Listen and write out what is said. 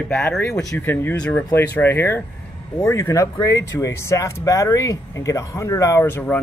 Battery, which you can use or replace right here, or you can upgrade to a Saft battery and get 100 hours of run.